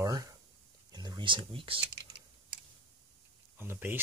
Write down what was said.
In the recent weeks. On the base.